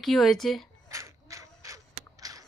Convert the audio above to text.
কি হয়েছে?